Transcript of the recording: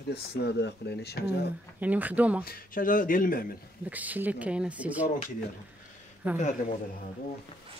ديال الصناديق ولا يعني شي حاجة. يعني مخدومة. شي حاجة ديال المعمل. داكشي اللي كاين السيدي. ال garantie ديالها. كاين هاد les modèles هادو.